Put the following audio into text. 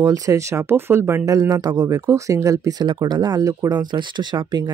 Wholesale shop, full ಬಂಡಲ್ನ ತಗೋಬೇಕು, single piece ಎಲ್ಲ ಕೊಡಲ್ಲ. ಅಲ್ಲೂ ಕೂಡ ಒಂದಷ್ಟು ಶಾಪಿಂಗ್.